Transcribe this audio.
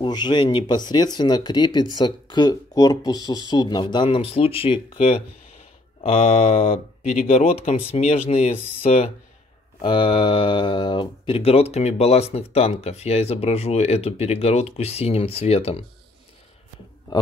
уже непосредственно крепится к корпусу судна, в данном случае к перегородкам, смежные с перегородками балластных танков. Я изображу эту перегородку синим цветом.